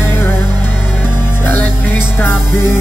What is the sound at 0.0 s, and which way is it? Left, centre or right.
Music, left.